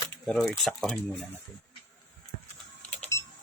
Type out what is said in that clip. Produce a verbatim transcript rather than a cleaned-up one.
Pero eksaktuhin muna natin.